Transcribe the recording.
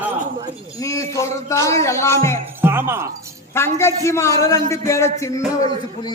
நீ சொல்றதுதான் எல்லாமே. ஆமா. தங்கச்சி மாற ரெண்டு பேரை சின்ன வயசு புள்ளி.